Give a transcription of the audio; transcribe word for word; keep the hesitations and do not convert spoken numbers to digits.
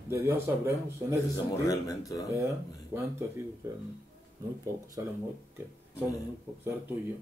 De Dios sabremos en ese Somos sentido. Realmente, ¿verdad? ¿Verdad? ¿Cuántos hijos realmente? Muy pocos, a lo mejor que somos muy pocos, ser tú y yo.